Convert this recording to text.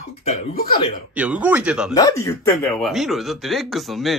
だから動かねえだろ。いや、動いてたんだよ。何言ってんだよ、お前。見ろよ。だってレックスの目。